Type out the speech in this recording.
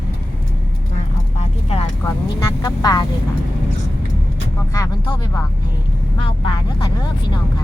มาเอาปลาที่ตลาดก่อนมีนัดกับปลาด้วยค่ะ พ่อค้ามันโทรไปบอกให้มาเอาปลาเด้อค่ะเด้อพี่น้องค่ะ